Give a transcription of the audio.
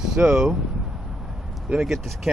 So let me get this camera.